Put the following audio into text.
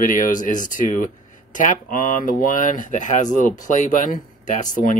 Videos is to tap on the one that has a little play button. That's the one.